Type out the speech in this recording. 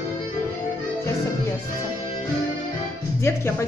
Сейчас объестся. Детки, а.